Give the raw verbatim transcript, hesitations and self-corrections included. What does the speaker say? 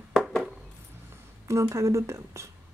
Não tá grudando.